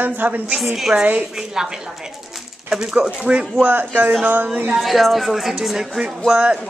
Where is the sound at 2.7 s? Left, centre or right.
Centre.